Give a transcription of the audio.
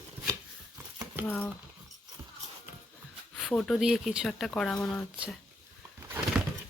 Wow, photo দিয়ে কিছু একটা করা মনে হচ্ছে।